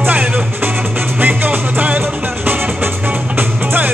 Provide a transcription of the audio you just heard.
Tie it up. We gonna tie it up now. Tie.